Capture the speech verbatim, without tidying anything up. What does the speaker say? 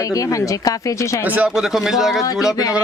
हाँ जी, काफी अच्छी शाइनिंग। ऐसे आपको देखो मिल जाएगा जूड़ा पिन।